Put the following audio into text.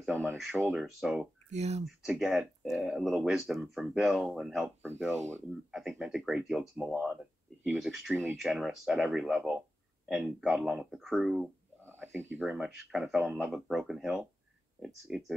Film on his shoulders. So to get a little wisdom from Bill and help from Bill, I think meant a great deal to Milan. And he was extremely generous at every level and got along with the crew. I think he very much kind of fell in love with Broken Hill. It's